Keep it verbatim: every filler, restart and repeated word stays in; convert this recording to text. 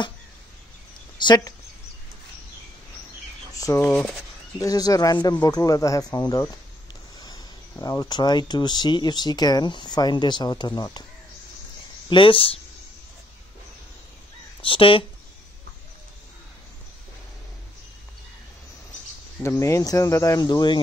Sit. So this is a random bottle that I have found out, and I will try to see if she can find this out or not. Please stay. The main thing that I am doing